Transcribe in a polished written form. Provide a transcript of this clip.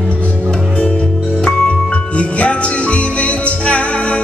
You got to give it time.